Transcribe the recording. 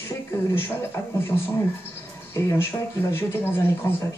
Fait que le cheval a confiance en nous. Et un cheval qui va jeter dans un écran de papier.